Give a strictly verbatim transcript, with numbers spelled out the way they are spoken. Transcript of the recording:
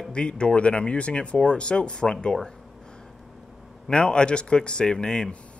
The door that I'm using it for, so front door. Now I just click Save Name.